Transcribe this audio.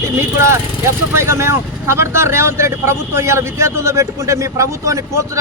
మీకు కూడా ఎస్ఎఫ్ఐగా మేము ఖబర్దార్ రేవంత్ రెడ్డి ప్రభుత్వం ఇలా విద్యార్థులతో పెట్టుకుంటే మీ ప్రభుత్వాన్ని కూల్చడానికి.